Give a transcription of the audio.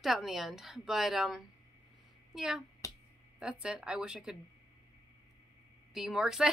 Out in the end. But yeah, that's it. I wish I could be more excited.